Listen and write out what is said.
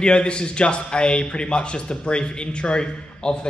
Video. This is just a pretty much just a brief intro of the